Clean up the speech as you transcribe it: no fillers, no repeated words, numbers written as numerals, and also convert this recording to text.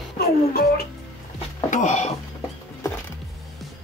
Oh God. Oh.